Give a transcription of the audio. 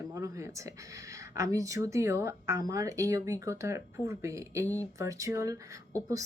মনে হয়েছে। আমি যদিও আমার এই অভিজ্ঞতার পূর্বে এই ভার্চুয়াল।